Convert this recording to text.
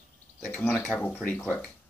They can win a couple pretty quick.